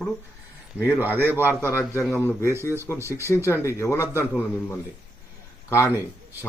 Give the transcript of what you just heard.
మీరు అదే భారత రాజ్యాంగంను బేస్ చేసుకొని శిక్షించండి, ఎవరద్దంటున్నారు మిమ్మల్ని. కానీ.